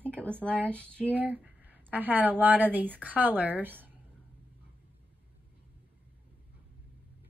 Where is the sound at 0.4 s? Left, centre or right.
Centre.